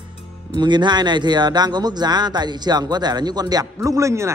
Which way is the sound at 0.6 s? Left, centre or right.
Centre.